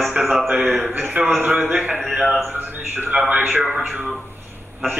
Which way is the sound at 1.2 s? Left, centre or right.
Right.